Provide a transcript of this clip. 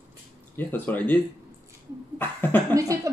Yeah, that's what I did. Make it.